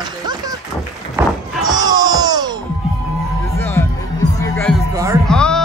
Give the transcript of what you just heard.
Oh! Is this your guys' card? Oh!